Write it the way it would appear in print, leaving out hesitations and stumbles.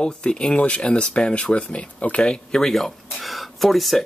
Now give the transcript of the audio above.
Both the English and the Spanish with me. Okay, here we go. 46.